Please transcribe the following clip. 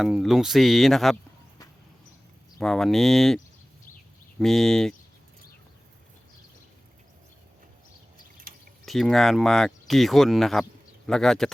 ลุงศรีนะครับ ว่าวันนี้ มี ทีมงานมากี่คนนะครับ แล้วก็จะ